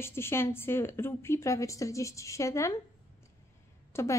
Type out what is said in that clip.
Tysięcy rupii, prawie 47. To